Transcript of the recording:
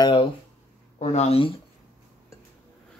Or Nani.